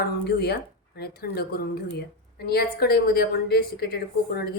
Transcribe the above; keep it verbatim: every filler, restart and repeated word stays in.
काढून घेऊया आणि थंड करून घेऊया. आणि याच कढईमध्ये आपण डेसिकेटेड कोकोनट.